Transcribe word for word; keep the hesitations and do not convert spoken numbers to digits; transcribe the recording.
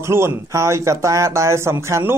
ខ្លួន ហើយកត្តាដែលសំខាន់នោះ។